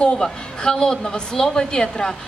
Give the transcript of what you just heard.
Холодного, злого ветра.